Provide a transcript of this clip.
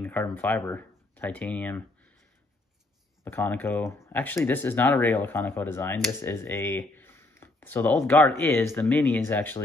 Carbon fiber, titanium, Laconico. Actually, this is not a regular Laconico design. This is a, so the old guard is, the Mini is actually